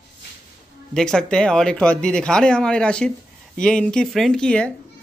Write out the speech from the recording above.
देख सकते हैं। और एक ठो अद्दी दिखा रहे हैं हमारे राशिद, ये इनकी फ्रेंड की है।